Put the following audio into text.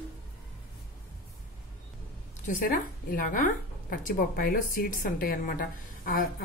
చూసారా, ఇలాగా పచ్చి బొప్పాయిలో సీడ్స్ ఉంటాయి అన్నమాట.